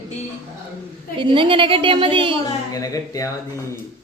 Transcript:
ഇന്നിങ്ങനെ കെട്ടിയാ മതി. ഇങ്ങനെ കെട്ടിയാ മതി.